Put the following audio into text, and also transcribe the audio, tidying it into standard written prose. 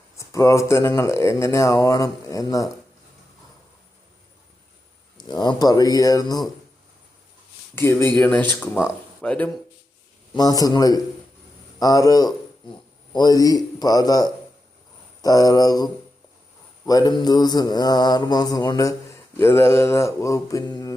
പ്രവർത്തനങ്ങൾ എങ്ങനെ ആവണം എന്ന് പറയുകയായിരുന്നു കെ.വി. ഗണേഷ് കുമാർ. വരും മാസങ്ങളിൽ 6 വരി പാത തയ്യാറാകും. വരും ദിവസം 6 മാസം കൊണ്ട് ഗതാഗത വകുപ്പിന്.